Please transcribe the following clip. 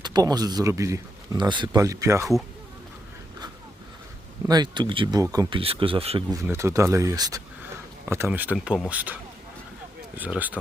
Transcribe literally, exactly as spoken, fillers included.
Pomost zrobili. Nasypali piachu. No i tu, gdzie było kąpielisko zawsze główne, to dalej jest. A tam jest ten pomost. Zaraz tam.